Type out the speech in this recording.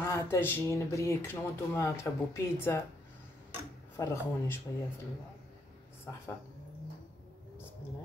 طاجين، بريك، شنو أنتم تحبوا، بيتزا. فرغوني شوية في الصحفه. بسم الله.